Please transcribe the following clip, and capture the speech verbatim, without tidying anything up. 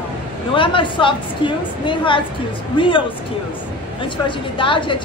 Não é mais soft skills, nem hard skills, real skills. Antifragilidade é.